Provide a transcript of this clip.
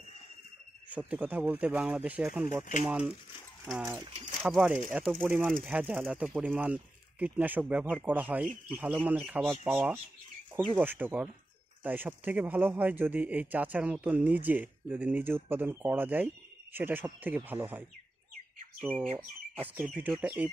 সত্যি কথা বলতে বাংলাদেশে এখন বর্তমান খাবারে এত পরিমাণ ভেজাল, এত পরিমাণ কীটনাশক ব্যবহার করা হয়, ভালো মানের খাবার পাওয়া খুবই কষ্টকর। তাই সবথেকে ভালো হয় যদি এই চাচার মতো নিজে উৎপাদন করা যায়, সেটা সবথেকে ভালো হয়। তো আজকের ভিডিওটা এই।